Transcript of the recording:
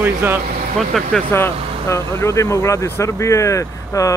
I za kontakte sa ljudima u vladi Srbije.